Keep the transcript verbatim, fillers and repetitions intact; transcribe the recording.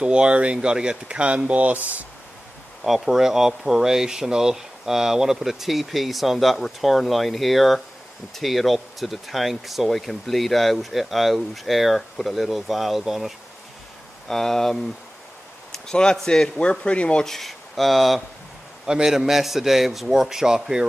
The wiring, got to get the C A N bus opera operational. Uh, I want to put a T-piece on that return line here and tee it up to the tank so I can bleed out, out air, put a little valve on it. Um, so that's it. We're pretty much, uh, I made a mess of Dave's workshop here.